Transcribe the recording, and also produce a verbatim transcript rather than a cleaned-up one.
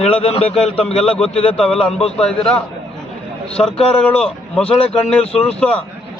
ಹೇಳೋದೇನು ಬೇಕಾಗಿಲ್ಲ, ತಮಗೆಲ್ಲ ಗೊತ್ತಿದೆ, ತಾವೆಲ್ಲ ಅನುಭವಿಸ್ತಾ ಇದ್ದೀರಾ. ಸರ್ಕಾರಗಳು ಮೊಸಳೆ ಕಣ್ಣೀರು ಸುರಿಸ್ತಾ.